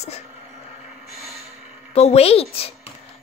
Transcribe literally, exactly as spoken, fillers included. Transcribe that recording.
But wait!